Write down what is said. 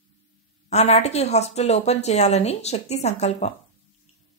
ఆనాటికి hospital open చేయాలని శక్తి సంకల్పం.